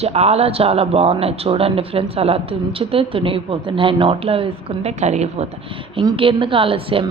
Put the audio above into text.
చాలా చాలా బాగున్నాయి చూడండి ఫ్రెండ్స్. అలా తుంచితే తునిగిపోతున్నాయి, నోట్లో వేసుకుంటే కరిగిపోతాయి. ఇంకెందుకు ఆలస్యం?